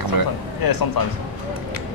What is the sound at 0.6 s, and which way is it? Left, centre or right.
Speech, left.